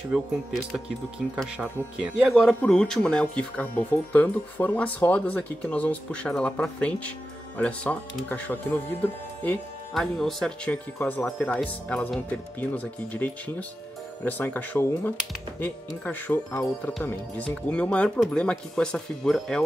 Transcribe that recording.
Ver o contexto aqui do que encaixar no que. E agora, por último, né, o que acabou voltando foram as rodas aqui que nós vamos puxar ela para frente. Olha só, encaixou aqui no vidro e alinhou certinho aqui com as laterais. Elas vão ter pinos aqui direitinhos. Olha só, encaixou uma e encaixou a outra também. Dizem que o meu maior problema aqui com essa figura é o